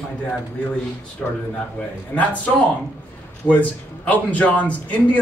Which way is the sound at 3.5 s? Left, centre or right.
Left.